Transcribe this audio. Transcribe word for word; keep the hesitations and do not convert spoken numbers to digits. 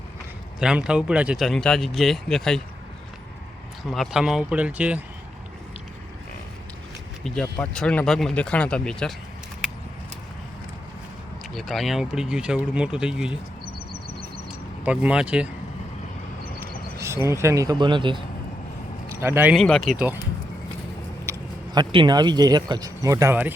ધ્રામઠા ઉપડ્યા છે ત્રણ ચાર જગ્યાએ દેખાય. માથામાં ઉપડેલ છે, બીજા પાછળના ભાગમાં દેખાણા હતા બે ચાર. એક અહીંયા ઉપડી ગયું છે, એવડું મોટું થઈ ગયું છે. પગમાં છે, શું છે નહીં ખબર નથી. અડાય નહીં, બાકી તો હટીને આવી જાય એક જ મોઢાવાળી.